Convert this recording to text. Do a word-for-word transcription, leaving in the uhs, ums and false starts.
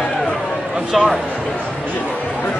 I'm sorry.